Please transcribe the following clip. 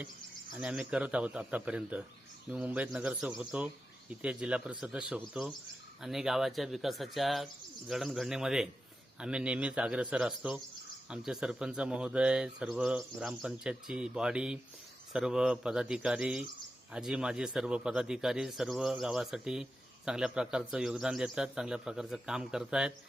आणि आम्ही करत आहोत आत्तापर्यंत. मी मुंबईत नगरसेवक होतो, इथे जिल्हा परिषद सदस्य होतो आणि गावाच्या विकासाच्या जडणघडणीमध्ये आम्ही नेहमीच अग्रेसर असतो. आमचे सरपंच महोदय, सर्व ग्रामपंचायतची बॉडी, सर्व पदाधिकारी, आजी माजी सर्व पदाधिकारी सर्व गावासाठी चांगल्या प्रकारचं योगदान देतात, चांगल्या प्रकारचं काम करतायत.